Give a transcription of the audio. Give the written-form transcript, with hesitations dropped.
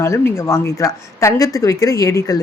நீங்கள் வாங்கிக்கலாம். தங்கத்துக்கு வைக்கிற ஏடிக்கல்.